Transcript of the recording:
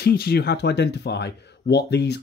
Teaches you how to identify what these